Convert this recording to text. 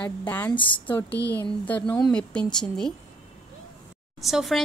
Dance తోటి ఎందరినో మెప్పించింది. So friends.